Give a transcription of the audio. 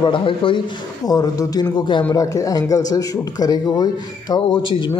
बढ़ावे के होई और दो तीन गो कैमरा के एंगल से शूट करे के होई, तो वो चीज़ में।